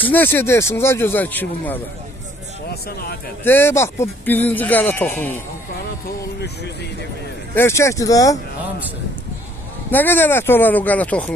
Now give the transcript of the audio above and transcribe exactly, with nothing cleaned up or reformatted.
Siz neçə deyirsiniz ha gözəl kişi bunları? Hasan Adələ. De bax bu birinci qara toxunlu. Qara toxunlu üç yüz iyirmi. Erkəkdir da? Hamısı. Nə qədər ət olar o qara toxunlu?